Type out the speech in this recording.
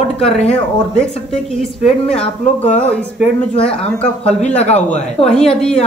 कर रहे हैं। और देख सकते हैं कि इस पेड़ में आप लोग, इस पेड़ में जो है आम का फल भी लगा हुआ है। वहीं यदि